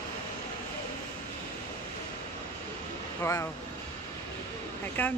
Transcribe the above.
Wow. I can't